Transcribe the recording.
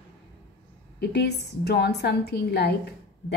It is drawn something like